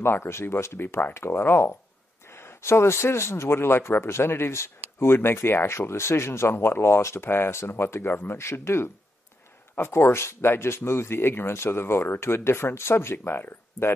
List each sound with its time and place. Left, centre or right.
0.0 s speech: left